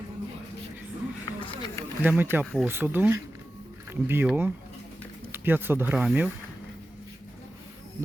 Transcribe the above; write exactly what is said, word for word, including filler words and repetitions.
Для миття посуду біо п'ятсот грамів.